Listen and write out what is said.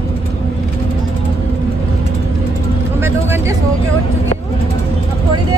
तो मैं 2 घंटे सो के उठ चुकी हूँ। अब थोड़ी देर।